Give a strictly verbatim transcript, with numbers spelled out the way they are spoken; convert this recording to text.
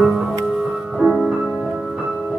(no speech)